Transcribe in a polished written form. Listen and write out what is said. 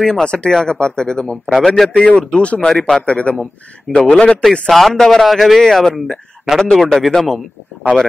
அசட்டையாக பார்த்த விதமும், பிரபஞ்சத்தையே ஒரு தூசு மாதிரி பார்த்த விதமும், இந்த உலகத்தை சார்ந்தவராகவே அவர் நடந்து கொண்ட விதமும், அவர்.